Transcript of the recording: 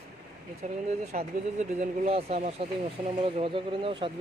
এছাড়া কিন্তু এই যে সাতগজের যে ডিজাইনগুলো আছে, আমার সাথে ইমোশন নাম্বারে যোগাযোগ করে নেওয়া। সাত।